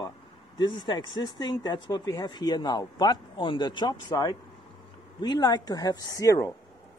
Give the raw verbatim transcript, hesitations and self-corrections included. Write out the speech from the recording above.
This is the existing, that's what we have here now. But on the job site, we like to have zero.